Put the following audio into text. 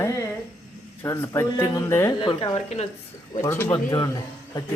చూడండి పత్తి ఉంది, ఎవరికి పడుకుపోతుంది చూడండి పత్తి.